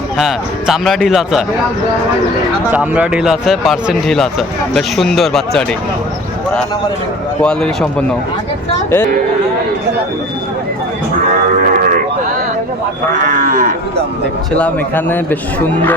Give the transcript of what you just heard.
হ্যাঁ, চামড়া ঢিল আছে, চামড়া ঢিল আছে, পার্সেন্ট ঢিল আছে, বেশ সুন্দর বাচ্চাটি, কোয়ালিটি সম্পন্ন। দেখছিলাম এখানে বেশ সুন্দর।